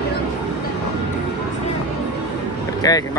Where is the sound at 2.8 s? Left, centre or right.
Centre.